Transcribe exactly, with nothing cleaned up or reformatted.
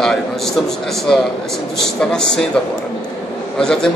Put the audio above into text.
Nós estamos, essa, essa indústria está nascendo agora. Nós já temos